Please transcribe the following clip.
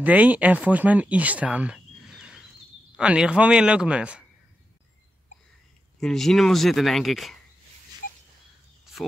D en volgens mij een I staan. Oh, in ieder geval weer een leuke munt. Jullie zien hem wel zitten, denk ik.